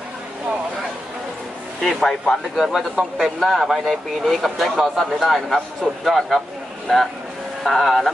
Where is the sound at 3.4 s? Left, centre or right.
Centre.